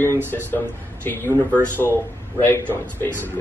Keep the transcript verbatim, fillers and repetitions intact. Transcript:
System to universal rag joints, basically.